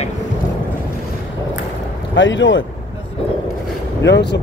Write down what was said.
How you doing? You own some